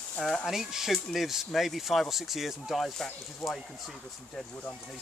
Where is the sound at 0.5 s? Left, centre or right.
Centre.